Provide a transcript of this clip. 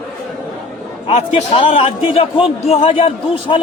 আজকে সারা রাজ্যে যখন 2002 সালে।